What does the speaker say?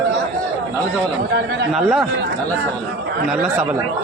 నల్ల నల్ల సవల.